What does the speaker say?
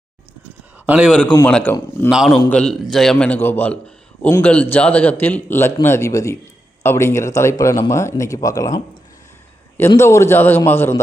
அனைவருக்கும் வணக்கம். நான் உங்கள் ஜெயம் வேணுகோபால். உங்கள் ஜாதகத்தில் லக்ன அதிபதி அப்படிங்கிற தலைப்பில் நம்ம இன்றைக்கி பார்க்கலாம். எந்த ஒரு ஜாதகமாக இருந்தாலும்.